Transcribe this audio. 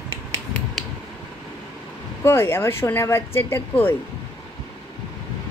কই আমার সোনা বাচ্চাটা কই?